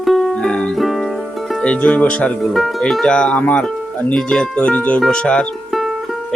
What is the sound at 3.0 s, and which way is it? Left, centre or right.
Speech, left.